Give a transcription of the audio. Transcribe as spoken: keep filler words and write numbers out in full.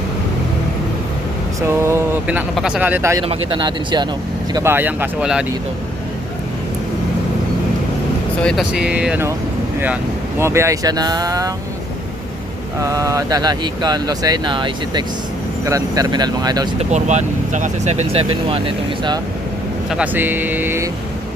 So, pinakasakali tayo na makita natin si ano, si Kabayan, kaso wala dito. So ito si ano, ayan, bumabiyahe siya ng uh, Dalahican, Lucena, E C Tex Grand Terminal, mga idol. Si two four one, saka si seven seven one itong isa. Saka si